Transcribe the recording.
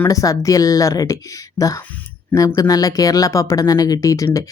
നമ്മുടെ സദ്യ എല്ലാം റെഡി. ഇതാ നമുക്ക് നല്ല കേരള പപ്പടം തന്നെ കിട്ടിയിട്ടുണ്ട്.